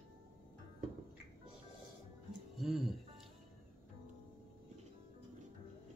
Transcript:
うん。